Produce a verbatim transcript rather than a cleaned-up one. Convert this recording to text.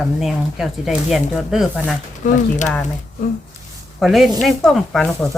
ตำแหน่งเจ้าสิได้เรียนยศเด้อพะนะ อืม บัดสิว่าไหม อืม ข่อยเลยในความฝันข่อย